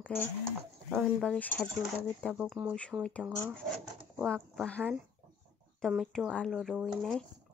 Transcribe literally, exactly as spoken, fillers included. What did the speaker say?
Hingke oboni bagui sarikni bagui tabuk mui songui tongo wak bahan tomato alu rwui nai.